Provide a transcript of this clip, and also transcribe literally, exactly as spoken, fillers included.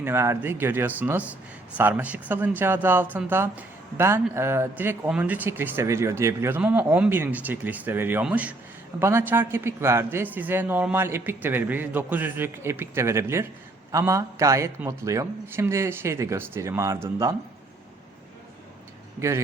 Verdi, görüyorsunuz. Sarmaşık salıncağı adı altında. Ben e, direkt onuncu çekilişte veriyor diye biliyordum ama on birinci çekilişte veriyormuş. Bana çark epic verdi. Size normal epic de verebilir. dokuz yüzlük epic de verebilir. Ama gayet mutluyum. Şimdi şey de göstereyim ardından. Görüyorsunuz.